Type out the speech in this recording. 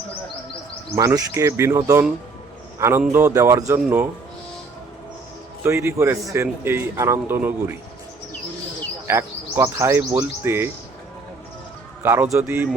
মানুষকে বিনোদন, আনন্দ দেওয়ার জন্য তৈরি করেছেন এই আনন্দনগরী। এক কথায় বলতে, কারো যদি